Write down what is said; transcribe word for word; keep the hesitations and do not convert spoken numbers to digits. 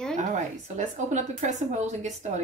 All right, so let's open up the crescent rolls and get started.